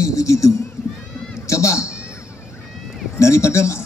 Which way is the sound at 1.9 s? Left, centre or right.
Centre.